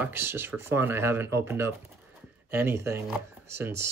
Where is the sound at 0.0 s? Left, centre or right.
Centre.